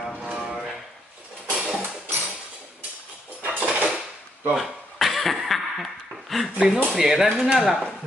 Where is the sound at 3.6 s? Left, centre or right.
Right.